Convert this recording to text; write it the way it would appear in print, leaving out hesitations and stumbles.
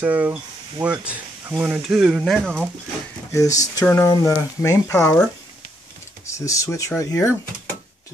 So what I'm going to do now is turn on the main power. It's this switch right here.